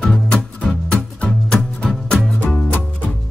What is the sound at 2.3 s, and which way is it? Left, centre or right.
Music, left.